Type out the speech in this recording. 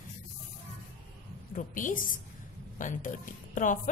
Rupees 130. Profit.